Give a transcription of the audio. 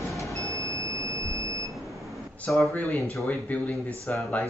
So I've really enjoyed building this laser.